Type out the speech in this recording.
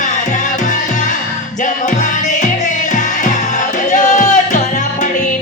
મારા વાલા, જમવાને વેલા આવજો. ચોરા.